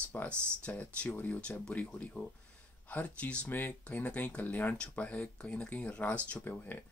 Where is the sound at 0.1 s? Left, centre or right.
Left.